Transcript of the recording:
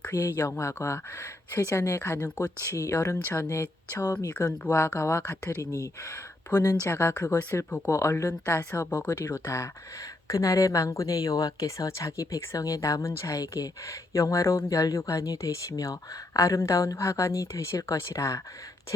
그의 영화가 쇠잔에 가는 꽃이 여름 전에 처음 익은 무화과와 같으리니 보는 자가 그것을 보고 얼른 따서 먹으리로다. 그날에 만군의 여호와께서 자기 백성의 남은 자에게 영화로운 면류관이 되시며 아름다운 화관이 되실 것이라.